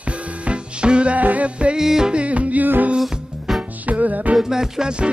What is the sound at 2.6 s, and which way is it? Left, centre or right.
Music, right.